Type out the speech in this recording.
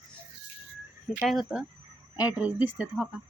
हे काय होतं, ॲड्रेस दिसतात हो का.